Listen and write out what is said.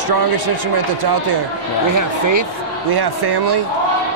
Strongest instrument that's out there. Yeah. We have faith, we have family.